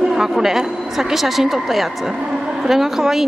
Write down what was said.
あ、これさっき写真撮ったやつ。これが可愛い。